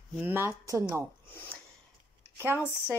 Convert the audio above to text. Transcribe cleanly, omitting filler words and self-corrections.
Maintenant. Quand c'est